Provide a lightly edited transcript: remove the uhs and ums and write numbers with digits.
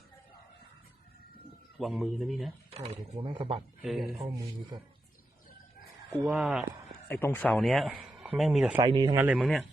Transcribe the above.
วางมือนะพี่นะ ใช่เดี๋ยวกูแม่งสะบัด เออ เข้ามือสัตว์ กูว่าไอ้ตรงเสาเนี้ย แม่งมีแต่ไซส์นี้ทั้งนั้นเลยมั้งเนี่ย